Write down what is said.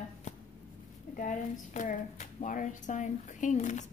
Guidance for water sign kings.